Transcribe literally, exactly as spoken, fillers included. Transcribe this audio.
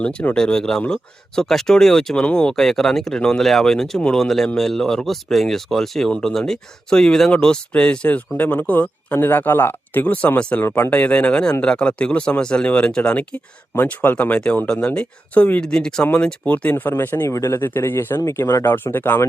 నుంచి నూట ఇరవై గ్రాములు. సో కస్టోడియా వచ్చి మనము ఒక ఎకరానికి రెండు వందల యాభై నుంచి మూడు వందల ఎంఎల్ వరకు స్ప్రేయింగ్ చేసుకోవాల్సి ఉంటుందండి. సో ఈ విధంగా డోస్ స్ప్రే చేసుకుంటే మనకు అన్ని రకాల తెగులు సమస్యలను, పంట ఏదైనా కానీ అన్ని రకాల తెగులు సమస్యలు నివారించడానికి మంచి ఫలితం అయితే ఉంటుందండి. సో వీటి దీనికి సంబంధించి పూర్తి ఇన్ఫర్మేషన్ ఈ వీడియోలో అయితే తెలియజేశాను. మీకు ఏమైనా డౌట్స్ ఉంటే కామెంట్.